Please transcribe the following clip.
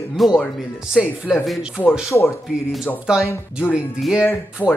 normal safe level for short periods of time during the year. For